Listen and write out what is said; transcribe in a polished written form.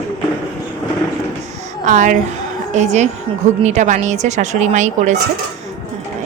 আর এই যে ঘুগনিটা বানিয়েছে, শাশুড়ি মাই করেছে।